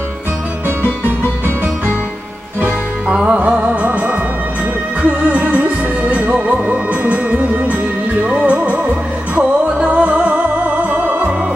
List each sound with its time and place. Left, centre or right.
3.1 s music: centre
3.3 s music: right